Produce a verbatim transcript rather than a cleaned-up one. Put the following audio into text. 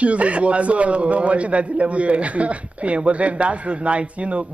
As well, I'm not watching at eleven thirty p m. But then that's the night, you know.